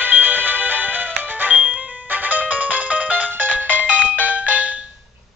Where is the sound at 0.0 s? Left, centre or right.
Right.